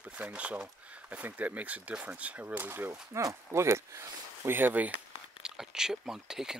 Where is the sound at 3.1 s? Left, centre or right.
Right.